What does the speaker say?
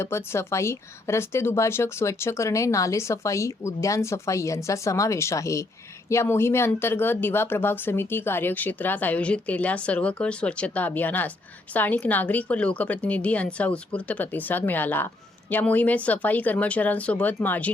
पथ सफाई, रस्ते दुभाजक स्वच्छ करणे, नाले सफाई, उद्यान सफाई यांचा समावेश आहे. या मोहिमेअंतर्गत दिवा प्रभाग समिती कार्यक्षेत्रात आयोजित केलेल्या सर्वकष स्वच्छता अभियानास स्थानिक नागरिक व लोकप्रतिनिधी यांचा उत्स्फूर्त प्रतिसाद मिळाला. या मोहिमेत सफाई कर्मचाऱ्यांसोबत माजी